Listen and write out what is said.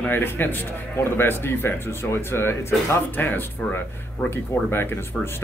Night against one of the best defenses. So it's a tough test for a rookie quarterback in his first.